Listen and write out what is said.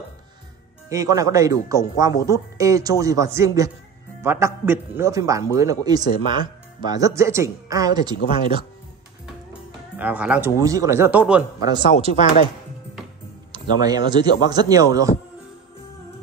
Thì con này có đầy đủ cổng qua Bluetooth, echo gì và riêng biệt. Và đặc biệt nữa phiên bản mới này có IC mã và rất dễ chỉnh, ai có thể chỉnh con vang này được. Khả năng chống hú con này rất là tốt luôn. Và đằng sau chiếc vang đây, dòng này em đã giới thiệu bác rất nhiều rồi.